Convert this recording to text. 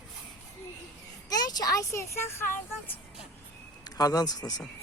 Deyir ki, Ayşe, sən hardan çıxdın? Hardan çıxdın sən?